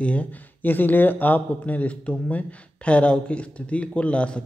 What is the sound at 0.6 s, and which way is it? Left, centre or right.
Speech, left.